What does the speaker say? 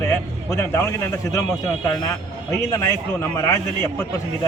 ಉದಾಹರಣೆ ದಾವಣಗೆರೆಯಿಂದ ಸಿದ್ದರಾಮಯ್ಯ ಕಾರಣ ಅಹಿಂದ ನಾಯಕರು ನಮ್ಮ ರಾಜ್ಯದಲ್ಲಿ 70% ಇದ್ದಾರೆ.